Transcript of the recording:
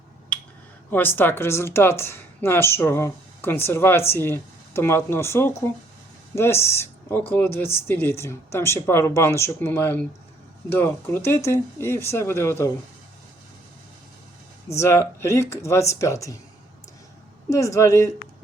Ось так результат нашого консервації томатного соку десь около 20 літрів. Там ще пару баночок ми маємо докрутити, і все буде готово. За рік 25. Десь 2.